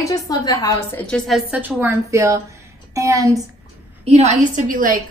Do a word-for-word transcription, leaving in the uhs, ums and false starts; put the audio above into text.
I just love the house. It just has such a warm feel. And, you know, I used to be like,